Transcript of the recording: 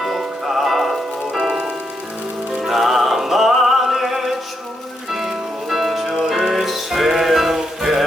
가도록 나만의 졸리로 저를 새롭게.